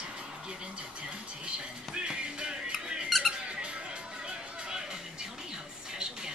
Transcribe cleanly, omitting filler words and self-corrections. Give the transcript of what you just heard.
Give in to temptation. And when Tony hosts special guest.